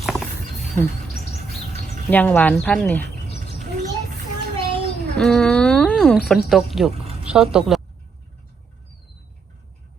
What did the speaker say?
ยังหวานพันธุ์เนี่ย ฝนตกอยู่เช้าตกแล้ว